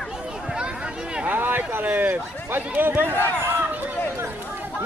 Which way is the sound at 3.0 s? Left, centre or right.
Right.